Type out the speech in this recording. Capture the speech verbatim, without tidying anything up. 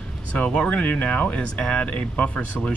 So what we're gonna do now is add a buffer solution.